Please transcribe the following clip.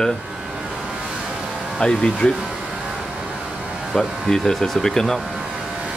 IV drip, but he has waken up.